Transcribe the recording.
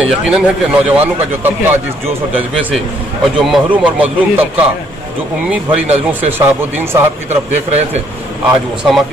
यकीनन है कि नौजवानों का जो तबका जिस जोश और जज्बे से और जो महरूम और मजलूम तबका जो उम्मीद भरी नज़रों से शहाबुद्दीन साहब की तरफ देख रहे थे, आज वो उसामा की।